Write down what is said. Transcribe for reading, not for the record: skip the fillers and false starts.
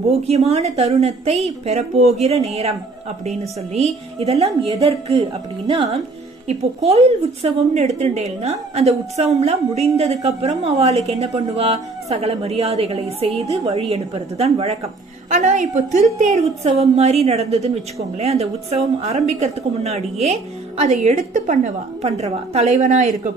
போக்கியமான தருணத்தை பெறப்போகிற நேரம் அப்படின்னு சொல்லி, இதெல்லாம் எதற்கு அப்படின்னா, இப்போ கோயில் உற்சவம்னு எடுத்துட்டேன்னா அந்த உற்சவம்லாம் முடிந்ததுக்கு அப்புறம் அவளுக்கு என்ன பண்ணுவா, சகல மரியாதைகளை செய்து வழி அனுப்புறது தான் வழக்கம். ஆனா இப்போ திருத்தேர் உற்சவம் மாதிரி நடந்ததுன்னு வச்சுக்கோங்களேன், அந்த உற்சவம் ஆரம்பிக்கிறதுக்கு முன்னாடியே அதை எடுத்து பண்றவா தலைவனா இருக்க.